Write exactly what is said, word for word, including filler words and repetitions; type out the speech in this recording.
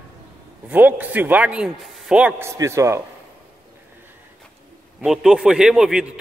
Volkswagen Fox, pessoal. Motor foi removido.